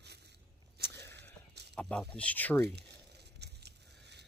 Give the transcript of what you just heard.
About this tree.